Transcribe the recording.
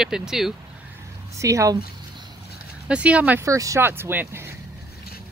Chipping too. Let's see how my first shots went.